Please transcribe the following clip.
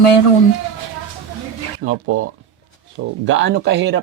Meron. Opo. So, gaano kahirap